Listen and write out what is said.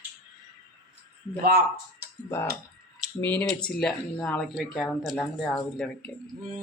വാ. മീൻ വെച്ചില്ല, മീൻ നാളേക്ക് വെക്കാറുണ്ട്, എല്ലാം കൂടി ആവില്ല വെക്കാൻ.